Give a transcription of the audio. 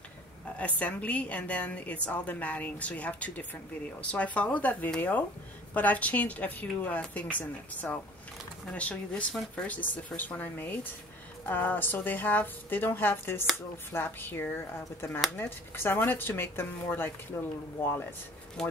assembly, and then it's all the matting. So you have two different videos. So I followed that video, but I've changed a few things in it. So I'm going to show you this one first. This is the first one I made. So they don't have this little flap here with the magnet, because I wanted to make them more like little wallets, more.